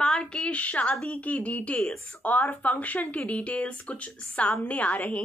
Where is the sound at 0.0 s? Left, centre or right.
Centre.